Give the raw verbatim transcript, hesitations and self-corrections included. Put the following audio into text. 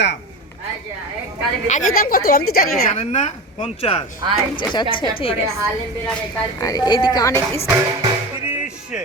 আগের দাম কত আমি তো জানি না। জানেন না? পঞ্চাশ। পঞ্চাশ, আচ্ছা ঠিক আছে। আর এদিকে অনেক তিরিশ।